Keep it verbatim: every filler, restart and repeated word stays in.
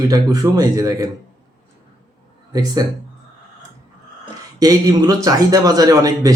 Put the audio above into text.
দুইটা কুসুম, এই যে দেখেন, দেখছেন? এই ডিমগুলো চাহিদা বাজারে অনেক বেশি।